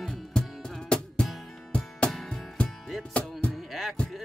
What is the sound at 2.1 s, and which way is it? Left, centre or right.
Music, centre.